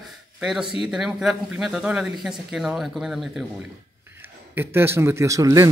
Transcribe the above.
Pero sí tenemos que dar cumplimiento a todas las diligencias que nos encomienda el Ministerio Público. Esta es una investigación lenta.